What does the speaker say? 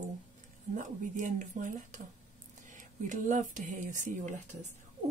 And that will be the end of my letter. We'd love to hear you see your letters.